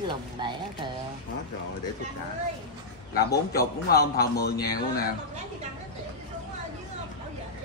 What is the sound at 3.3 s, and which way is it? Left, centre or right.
Speech, left.